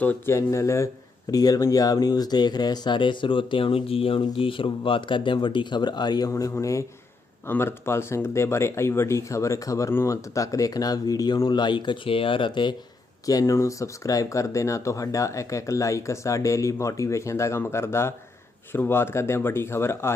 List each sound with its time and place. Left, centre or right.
0.3 s speech: left
1.3 s speech: left
6.3 s speech: left
7.4 s speech: left
13.4 s speech: left